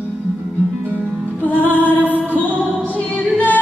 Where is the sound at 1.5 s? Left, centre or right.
Left.